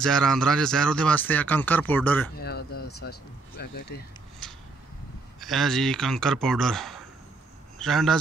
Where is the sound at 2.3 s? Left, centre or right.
Left.